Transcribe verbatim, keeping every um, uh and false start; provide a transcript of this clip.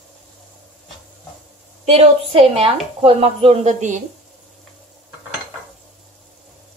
Dereotu sevmeyen koymak zorunda değil.